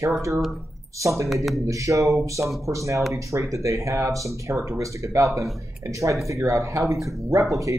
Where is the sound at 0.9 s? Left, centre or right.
Right.